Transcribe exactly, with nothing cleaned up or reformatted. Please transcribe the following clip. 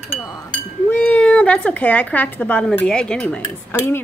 Long. Well, that's okay. I cracked the bottom of the egg anyways. Oh, you mean